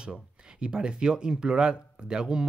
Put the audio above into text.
Y pareció implorar de algún